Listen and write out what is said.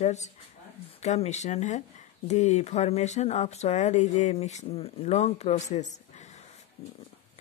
का मिश्रण है। The formation of soil is a long process.